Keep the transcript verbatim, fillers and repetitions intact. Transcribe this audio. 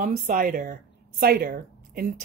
Cider, cider.